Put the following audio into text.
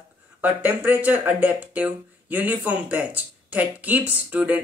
A temperature adaptive uniform patch that keeps student